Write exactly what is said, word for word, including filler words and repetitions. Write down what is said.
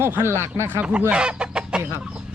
พ่อพันหลักนะครับเพื่อนๆนี่ครับ